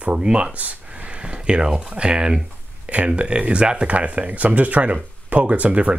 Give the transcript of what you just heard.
months, you know, and is that the kind of thing? So I'm just trying to poke at some different